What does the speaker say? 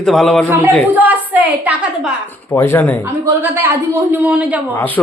তো ভালোবাসো মুখে। সামনে পুজো আসছে, টাকা দেবা। পয়সা নেই। আমি কলকাতায় আদি মোহিনী মোহনে যাবো। আসো।